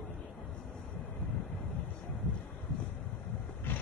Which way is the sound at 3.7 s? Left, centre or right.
Left.